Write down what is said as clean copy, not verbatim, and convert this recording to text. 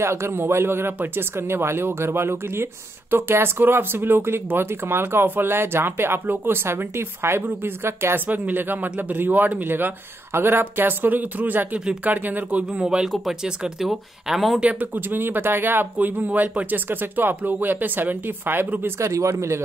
अगर मोबाइल वगैरह परचेस करने वाले हो घर वालों के लिए तो कैशकरो आप सभी लोगों के लिए बहुत ही कमाल का ऑफर लाया है, जहां पे आप लोगों को 75 रुपीज का कैशबैक मिलेगा, मतलब रिवॉर्ड मिलेगा। अगर आप कैशकरो के थ्रू जाके फ्लिपकार्ट के अंदर कोई भी मोबाइल को परचेस करते हो, अमाउंट यहाँ पे कुछ भी नहीं बताया गया, आप कोई भी मोबाइल परचेस कर सकते हो, आप लोगों को यहाँ पे 75 रुपीज का रिवॉर्ड मिलेगा।